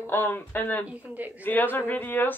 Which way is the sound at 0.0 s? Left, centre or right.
Left.